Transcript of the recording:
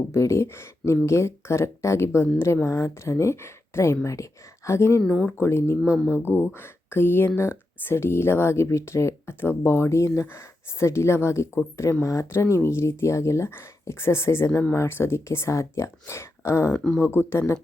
ಹೋಗಬೇಡಿ. ನಿಮಗೆ ಕರೆಕ್ಟಾಗಿ ಬಂದರೆ ಮಾತ್ರನೇ ಟ್ರೈ ಮಾಡಿ. ಹಾಗೆಯೇ ನೋಡ್ಕೊಳ್ಳಿ, ನಿಮ್ಮ ಮಗು ಕೈಯನ್ನು ಸಡಿಲವಾಗಿ ಬಿಟ್ಟರೆ ಅಥವಾ ಬಾಡಿಯನ್ನು ಸಡಿಲವಾಗಿ ಕೊಟ್ಟರೆ ಮಾತ್ರ ನೀವು ಈ ರೀತಿಯಾಗೆಲ್ಲ ಎಕ್ಸರ್ಸೈಸನ್ನು ಮಾಡಿಸೋದಕ್ಕೆ ಸಾಧ್ಯ. ಮಗು ತನ್ನ.